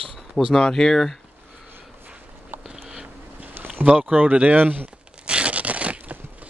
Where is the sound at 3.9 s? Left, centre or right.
Right.